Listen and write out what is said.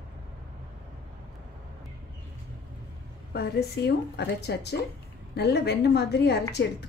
இப்போ அரிசியும் அரைச்சாச்சு. நல்ல வெண்ணெய் மாதிரி அரைச்சி எடுத்து.